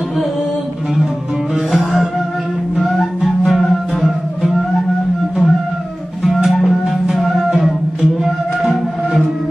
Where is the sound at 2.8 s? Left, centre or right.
Centre.